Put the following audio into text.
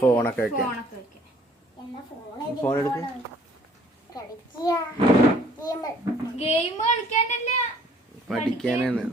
ഫോണൊക്കെ വെക്കാൻ. ഫോണൊക്കെ വെക്കാൻ. ഫോൺ എടുക്ക്. ഗെയിം കളിക്കാനല്ല, പഠിക്കാനാണ്.